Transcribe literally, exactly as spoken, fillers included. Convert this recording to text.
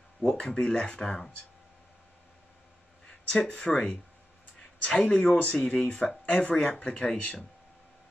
What can be left out? Tip three, tailor your C V for every application.